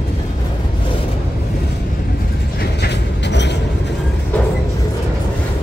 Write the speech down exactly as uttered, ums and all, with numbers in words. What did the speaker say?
(no speech)